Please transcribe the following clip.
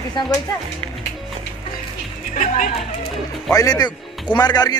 अहिले त्यो कुमार कार्की।